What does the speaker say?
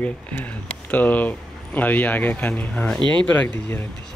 तो अभी आ गए खाने। हाँ यहीं पर रख दीजिए, रख दीजिए।